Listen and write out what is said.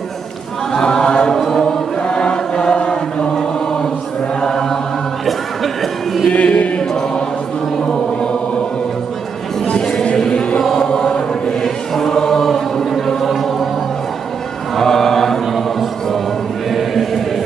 Advocata nostra, in nos tuos misericordes oculos a nos converte.